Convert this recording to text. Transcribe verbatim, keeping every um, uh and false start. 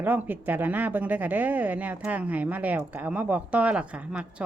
ลองพิจารณาเบิ่งเด้อค่ะเด้อแนวทางให้มาแล้วก็เอามาบอกต่อล่ะค่ะมักชอบ